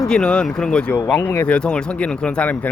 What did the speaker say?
섬기는 그런 거죠. 왕궁에서 여성을 섬기는 그런 사람이 되는.